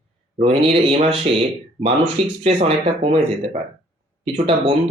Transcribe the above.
রোহিণীর এই মাসে মানসিক স্ট্রেস অনেকটা কমে যেতে পারে। কিছুটা বন্ধু।